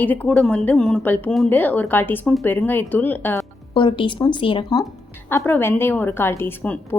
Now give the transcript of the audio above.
இது கூட வந்து 3 பல் பூண்டு, ஒரு 1/4 டீஸ்பூன் பெருங்காயத்தூள், 1 டீஸ்பூன் சீரகம், அப்புறம் வெந்தயம் ஒரு 1/4 டீஸ்பூன்.